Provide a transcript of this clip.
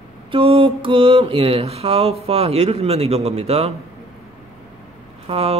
조금, 예, how far, 예를 들면 이런 겁니다. How